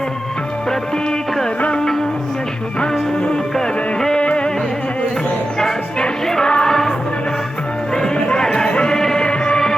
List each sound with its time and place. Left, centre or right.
3.5 s music: centre
4.2 s music: left
6.2 s music: centre
8.4 s a sound: left
8.8 s music: left